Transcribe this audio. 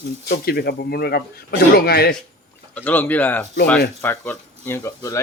จบคลิปไปครับผมครับ มันจะลงง่ายเลย ก็ลงที่ละ ลงเลย ฝากกดอิหยังก็กดไลค์